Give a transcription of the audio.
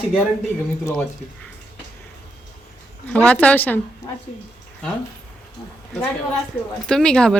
Guarantee का मी तुला वाचली? वाचावशान. हा. गाडीवर असल्यावर. तुम्ही घाबर.